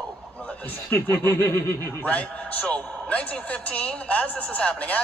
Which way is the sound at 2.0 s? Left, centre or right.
Left.